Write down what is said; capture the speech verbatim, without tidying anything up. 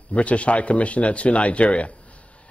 British High Commissioner to Nigeria.